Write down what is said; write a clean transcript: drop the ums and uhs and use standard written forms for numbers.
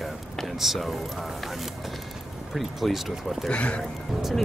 And so I'm pretty pleased with what they're doing. To be